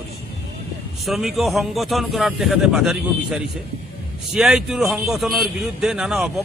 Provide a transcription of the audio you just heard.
শ্ৰমিকক সংগঠন কৰাত তেখেতে বাধা দিব বিচাৰিছে। CITUৰ সংগঠনৰ বিৰুদ্ধে নানা।